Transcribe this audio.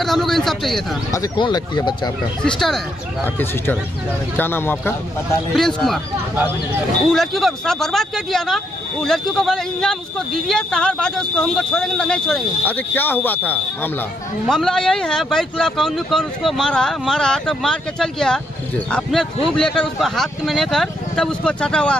हम लोग को इंसाफ चाहिए था। अच्छा, कौन लगती है बच्चा आपका? सिस्टर है। आपकी सिस्टर है। क्या नाम है आपका? प्रिंस कुमार। वो लड़की को सब बर्बाद कर दिया ना, वो लड़की को बोले इंजाम उसको दीजिए, तहार बाद उसको हमको छोड़ेंगे ना नहीं छोड़ेंगे। अच्छा, क्या हुआ था मामला? मामला यही है भाई, पूरा कौन कौन उसको मारा तो मार के चल गया। अपने खूब लेकर उसको हाथ में लेकर तब उसको चटा हुआ।